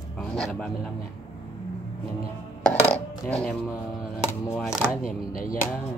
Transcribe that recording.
Còn cái này là 35 ngàn anh em nha. Nếu anh em mua hai cái thì mình để giá.